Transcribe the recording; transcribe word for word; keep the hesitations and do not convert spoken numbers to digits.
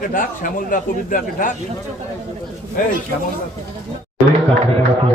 ডাক, শ্যামলদা, কবিরদাকে ডাক। এই শ্যামলদা। কাঁচরাপাড়া।